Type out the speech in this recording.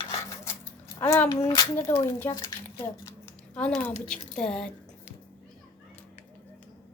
Ana, bunun içinde de oyuncak çıktı. Ana, bu çıktı.